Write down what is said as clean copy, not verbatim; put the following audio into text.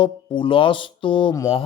Pulastya.